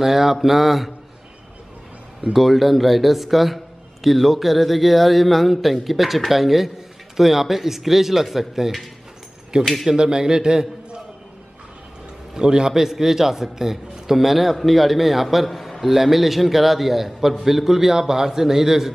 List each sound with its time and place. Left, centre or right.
0.0 s speech: centre
2.3 s a man's voice: centre
9.5 s a man's voice: right
12.4 s a man's voice: right
12.7 s a man's voice: centre